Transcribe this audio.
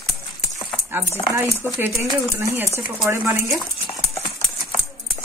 आप जितना इसको फेंटेंगे उतना ही अच्छे पकौड़े बनेंगे।